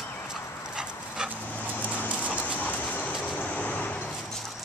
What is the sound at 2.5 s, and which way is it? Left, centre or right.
Vehicle, left.